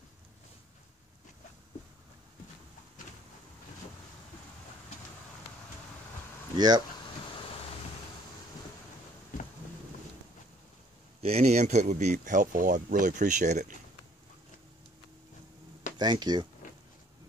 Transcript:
Yep. Yeah, any input would be helpful. I'd really appreciate it. Thank you.